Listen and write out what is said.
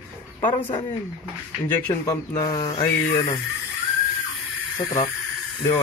Parang sa ano yan? Injection pump na, ay ano, sa truck. Di ba?